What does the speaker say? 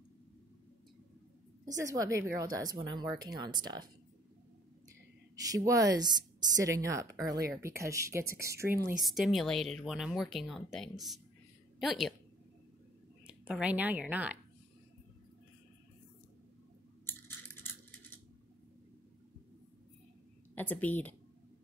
This is what baby girl does when I'm working on stuff. She was sitting up earlier because she gets extremely stimulated when I'm working on things. Don't you? But right now you're not. That's a bead.